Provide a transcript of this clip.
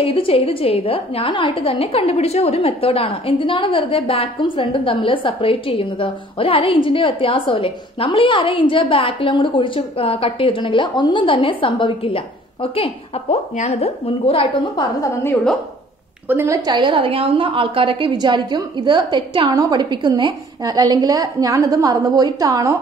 ചെയ്ത് ചെയ്ത് ചെയ്ത് ഞാനായിട്ട് തന്നെ കണ്ടുപിടിച്ച ഒരു മെത്തേഡാണ്. എന്തിനാണ് വെറുതെ ബാക്കും ഫ്രണ്ടും തമ്മിൽ സെപ്പറേറ്റ് ചെയ്യുന്നത്? ഒരു അര ഇഞ്ചിന്റെ വ്യത്യാസമല്ലേ. നമ്മൾ ഈ അര ഇഞ്ച് ബാക്കിലും കൂടി കുഴിച്ച് കട്ട് ചെയ്തിട്ടുണ്ടെങ്കിൽ ഒന്നും തന്നെ സംഭവിക്കില്ല. ഓക്കെ, അപ്പോൾ ഞാനത് മുൻകൂറായിട്ടൊന്ന് പറഞ്ഞു തന്നേ ഉള്ളൂ. അപ്പൊ നിങ്ങൾ ടൈലർ അറിയാവുന്ന ആൾക്കാരൊക്കെ വിചാരിക്കും ഇത് തെറ്റാണോ പഠിപ്പിക്കുന്നേ, അല്ലെങ്കിൽ ഞാനത് മറന്നുപോയിട്ടാണോ.